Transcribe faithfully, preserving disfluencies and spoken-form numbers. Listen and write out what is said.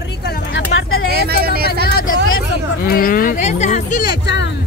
Aparte de eso, mayonesa de queso, porque mm. a veces así le echan.